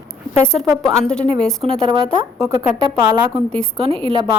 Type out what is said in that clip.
పెసరపప్పు అంతటిని వేసుకున్న తర్వాత ఒక కట్ట పాలాకును తీసుకొని ఇలా బాగా